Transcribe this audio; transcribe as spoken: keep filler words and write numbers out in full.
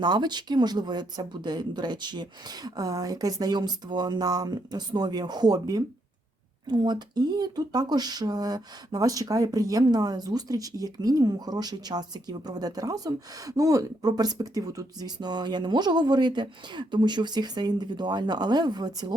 Навички, можливо, це буде, до речі, е, якесь знайомство на основі хобі. От, і тут також е, на вас чекає приємна зустріч і, як мінімум, хороший час, який ви проведете разом. Ну, про перспективу тут, звісно, я не можу говорити, тому що у всіх все індивідуально, але в цілому.